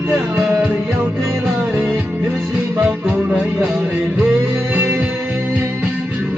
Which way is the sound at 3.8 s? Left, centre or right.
Right.